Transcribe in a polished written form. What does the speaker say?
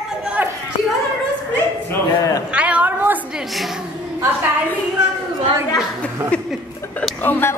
She was gonna do splits? No. Yeah. I almost did. Apparently you are. Oh my.